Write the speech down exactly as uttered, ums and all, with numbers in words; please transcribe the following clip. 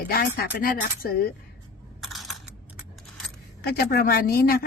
ได้ค่ะเป็นน่ารับซื้อ ก็จะประมาณนี้นะคะ